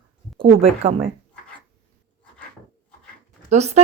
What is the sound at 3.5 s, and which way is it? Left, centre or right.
Speech, right.